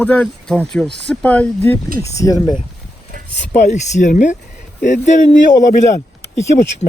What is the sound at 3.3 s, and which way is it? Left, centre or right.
A man's voice, left.